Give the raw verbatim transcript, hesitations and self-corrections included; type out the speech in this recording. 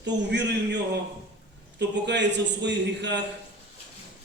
Хто увірує в нього, хто покається в своїх гріхах.